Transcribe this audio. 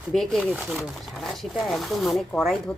বেঁকে গেছিলো। সাঁড়াশিটা একদম মানে কড়াই।